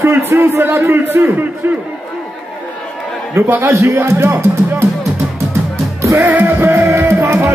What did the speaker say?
Culture, c'est la culture. Nou pa ka jiré adan. Pépé, papa.